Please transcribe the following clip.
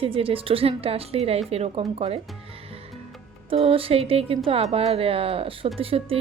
যে রেস্টুরেন্টে আসলেই রাইফ এরকম করে। তো সেইটাই কিন্তু আবার সত্যি সত্যি।